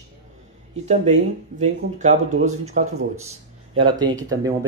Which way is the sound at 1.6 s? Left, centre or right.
Right.